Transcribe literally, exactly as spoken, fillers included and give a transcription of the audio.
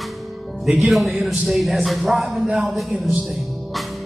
They get on the interstate, and as they're driving down the interstate,